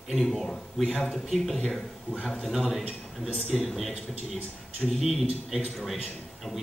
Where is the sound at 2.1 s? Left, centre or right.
Right.